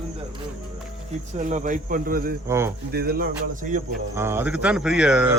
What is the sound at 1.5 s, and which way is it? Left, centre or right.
Speech, right.